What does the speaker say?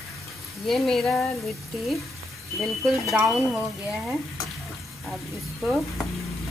ये मेरा लिट्टी बिल्कुल ब्राउन हो गया है। अब इसको।